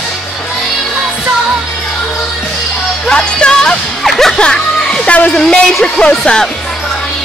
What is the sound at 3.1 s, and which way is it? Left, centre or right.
Music, centre.